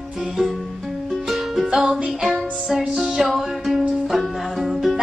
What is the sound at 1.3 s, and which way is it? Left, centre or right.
Music, centre.